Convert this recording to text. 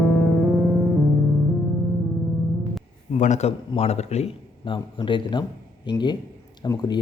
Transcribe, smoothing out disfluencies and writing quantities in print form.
வணக்கம் மாணவர்களே, நாம் இன்றைய தினம் இங்கே நமக்குரிய.